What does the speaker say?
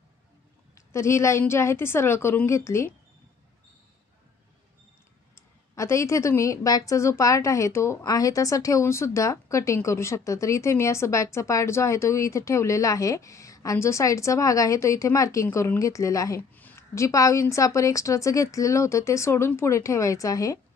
तर ही लाईन जी आहे ती सरळ करून घेतली. आता इथे तुम्ही बॅकचा जो पार्ट आहे तो आहे तसा ठेवूनसुद्धा कटिंग करू शकता. तर इथे मी असं बॅकचा पार्ट जो आहे तो इथे ठेवलेला आहे आणि जो साईडचा भाग आहे तो इथे मार्किंग करून घेतलेला आहे. जी पाव इंच आपण एक्स्ट्राचं घेतलेलं होतं ते सोडून पुढे ठेवायचं आहे.